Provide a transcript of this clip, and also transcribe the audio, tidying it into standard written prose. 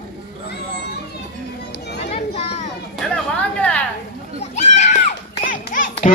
வாங்க.